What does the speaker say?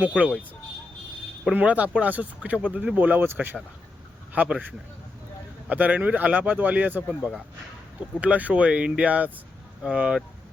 मोकळं व्हायचं. पण मुळात आपण असं चुकीच्या पद्धतीने बोलावंच कशाला, हा प्रश्न आहे. आता रणवीर अलाहाबादवालियाचं पण बघा, तो कुठला शो आहे, इंडिया.